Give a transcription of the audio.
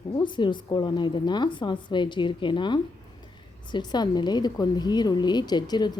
ಸಿಡಿಸ್ಕೊಳ್ಳೋಣ ಇದನ್ನು. ಸಾಸಿವೆ ಜೀರಿಗೆನ ಸಿಡ್ಸಾದ್ಮೇಲೆ ಇದಕ್ಕೊಂದು ಈರುಳ್ಳಿ ಜಜ್ಜಿರೋದು.